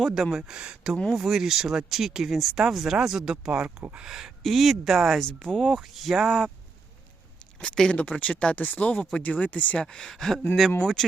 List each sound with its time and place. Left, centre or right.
0.0 s speech: centre
7.6 s speech: centre
9.8 s speech: centre